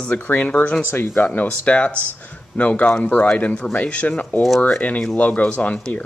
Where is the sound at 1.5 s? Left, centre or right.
Left.